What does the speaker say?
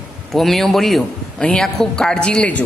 ભોમિયો બોલ્યો, અહીંયા ખૂબ કાળજી લેજો.